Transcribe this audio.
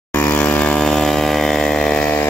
(no speech)